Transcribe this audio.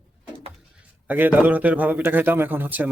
আগে দাদুর হাতের ভাপা পিঠা খাইতাম, এখন হচ্ছে।